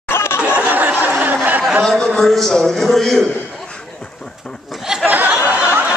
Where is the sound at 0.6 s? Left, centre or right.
Right.